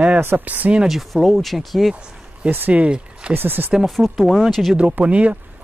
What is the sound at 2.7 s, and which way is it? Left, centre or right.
Speech, right.